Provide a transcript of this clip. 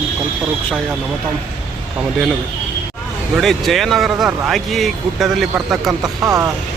ಕಲ್ಪವೃಕ್ಷಾಯ ನಮತಾಂ ಕಾಮಧೇನುವೆ. ನೋಡಿ, ಜಯನಗರದ ರಾಗಿ ಗುಡ್ಡದಲ್ಲಿ ಬರ್ತಕ್ಕಂತಹ.